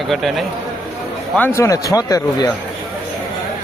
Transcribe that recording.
ઘટે નહીં. 576 રૂપિયા.